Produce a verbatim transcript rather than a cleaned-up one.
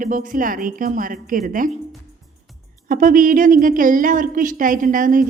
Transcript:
ബോക്സിൽ അറിയിക്കാൻ മറക്കരുത്. അപ്പോൾ വീഡിയോ നിങ്ങൾക്ക് എല്ലാവർക്കും ഇഷ്ടമായിട്ടുണ്ടാകുമെന്ന്.